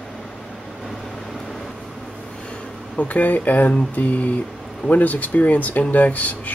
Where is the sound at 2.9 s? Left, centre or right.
Left.